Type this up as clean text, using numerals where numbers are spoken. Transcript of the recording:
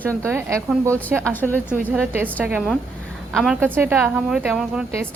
পর্যন্ত। এখন বলছি আসলে চুইঝালের টেস্টটা কেমন। আমার কাছে এটা আহামরি তেমন কোনো টেস্ট।